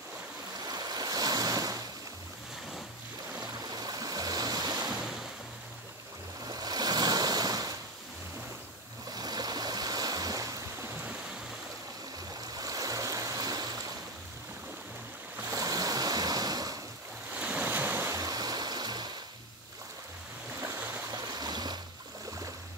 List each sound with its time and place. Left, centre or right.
0.7 s waves: right
3.7 s stream: right
6.4 s waves: right
9.1 s waves: right
10.9 s stream: right
12.4 s stream: right
15.4 s waves: right
17.3 s waves: centre
18.1 s stream: right
21.1 s stream: right